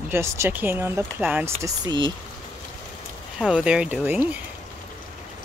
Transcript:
Just checking on the plants to see how they're doing.